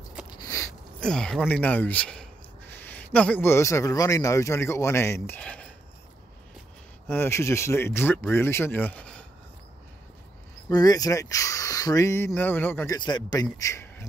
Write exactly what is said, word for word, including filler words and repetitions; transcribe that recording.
Oh, runny nose. Nothing worse than having a runny nose, you only got one hand. Uh, should just let it drip really, shouldn't you? We get to that tree? No, we're not gonna get to that bench.